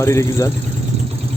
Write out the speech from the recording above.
Güzel.